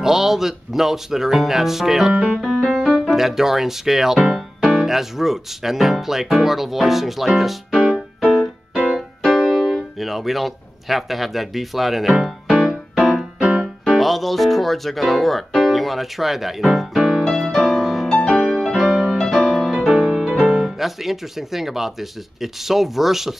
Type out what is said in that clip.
All the notes that are in that scale, that Dorian scale, as roots, and then play quartal voicings like this. You know, we don't have to have that B flat in there. All those chords are going to work. You want to try that, you know. That's the interesting thing about this, is it's so versatile.